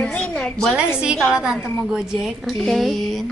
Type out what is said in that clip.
Boleh sih kalau tante mau gojekin.